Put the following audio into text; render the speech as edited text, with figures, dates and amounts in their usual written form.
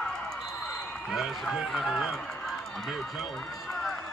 Pass complete number 1, Amir Jones.